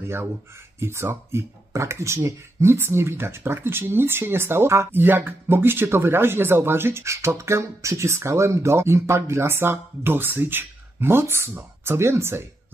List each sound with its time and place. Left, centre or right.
0.0 s speech: right